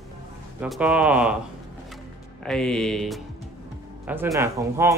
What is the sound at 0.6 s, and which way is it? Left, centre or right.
Speech, centre.